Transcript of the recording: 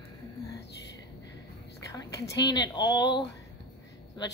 Just kind of contain it all as much